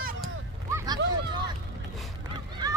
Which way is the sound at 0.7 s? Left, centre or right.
Centre.